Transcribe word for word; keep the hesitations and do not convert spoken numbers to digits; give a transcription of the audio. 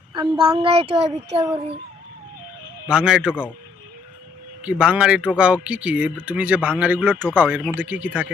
আমি বাঙ্গাই টোয়া ভিক্ষা করি। ভাঙাড়ি টোকাও কি? ভাঙাড়ি টোকাও কি কি? এ- তুমি যে ভাঙাড়িগুলো টোকাও, এর মধ্যে কি কি থাকে?